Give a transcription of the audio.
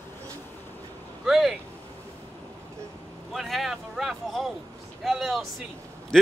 Greg, one half of Raffall Homes, LLC.